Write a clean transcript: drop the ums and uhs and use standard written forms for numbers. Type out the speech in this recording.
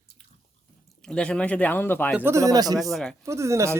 দেশের মানুষের দিয়ে আনন্দ পায় যে পোলাপান সব এক প্রতিদিন আসিস? জায়গায়। প্রতিদিন আসিস।